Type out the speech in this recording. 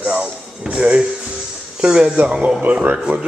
Out. Okay. Turn that down a little bit, Rick, would you?